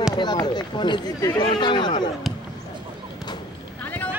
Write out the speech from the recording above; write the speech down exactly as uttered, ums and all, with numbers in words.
खेला देते कोने जीते।